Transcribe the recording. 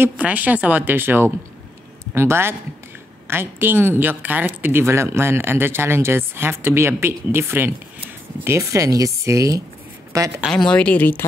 Precious about the show. But I think your character development and the challenges have to be a bit different. Different, you say? But I'm already retired.